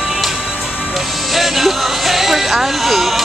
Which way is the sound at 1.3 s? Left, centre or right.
Centre.